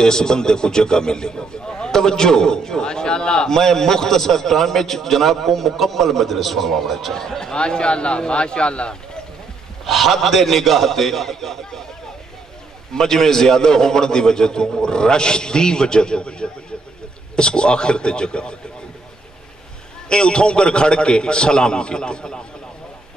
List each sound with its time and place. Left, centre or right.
0.0 s a man's voice: left; by 7.2 s centre
7.2 s speech: centre
7.5 s a man's voice: left
9.8 s a man's voice: centre
12.9 s a man's voice: centre; by 18.6 s left
20.1 s a man's voice: left